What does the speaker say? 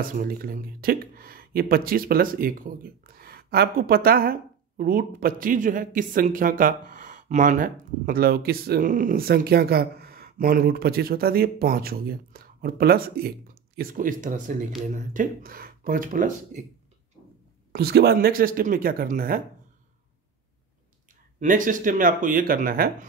में लिख लेंगे, ठीक। ये 25 प्लस 1 हो गया। आपको पता है रूट 25 जो है किस संख्या का मान है, मतलब किस संख्या का मान रूट 25 होता है, तो ये 5 हो गया और प्लस 1, इसको इस तरह से लिख लेना है, ठीक, 5 प्लस 1। उसके बाद नेक्स्ट स्टेप में क्या करना है, नेक्स्ट स्टेप में आपको ये करना है।